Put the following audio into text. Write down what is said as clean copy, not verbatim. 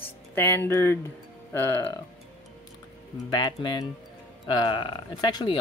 Standard Batman. It's actually a